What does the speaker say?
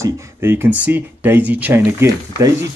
There you can see daisy chain again. Daisy.